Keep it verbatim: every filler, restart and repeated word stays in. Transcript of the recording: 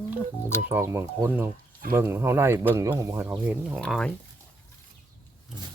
มันจะซองเบิ่งคนเนาะเบิ่งเฮาได้เบิ่งอยู่บ่ให้เขาเห็นเฮาอาย